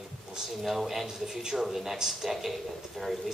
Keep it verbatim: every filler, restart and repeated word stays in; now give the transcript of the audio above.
We'll see no end to the future over the next decade at the very least.